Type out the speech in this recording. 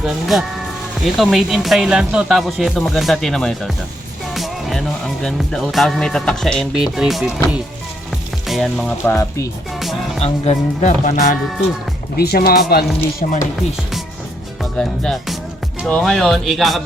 Ganda. Ito made in Thailand to. Tapos ito maganda, tingnan mo ito. Ayan o, ang ganda. O, tapos may tatak siya NBA 350. Ayan mga papi. Ang ganda, panalo to. Hindi siya makapal, hindi siya manipis. Maganda. So ngayon, ikakabit.